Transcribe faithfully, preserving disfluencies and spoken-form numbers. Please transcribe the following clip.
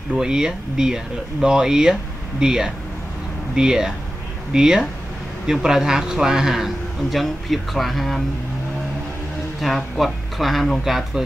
ដួអ៊ី deer ដអ៊ី deer deer deer យើងប្រែថាក្លាហានអញ្ចឹងភាពក្លាហានថាគាត់ក្លាហានក្នុងការធ្វើ។